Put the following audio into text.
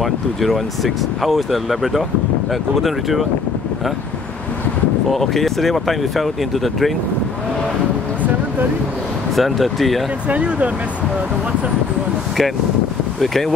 12016. How old is the Labrador? Golden Retriever? Huh? Okay, yesterday what time you fell into the drain? 7:30. 7:30, yeah. I can send you the WhatsApp if you want. Can. We can.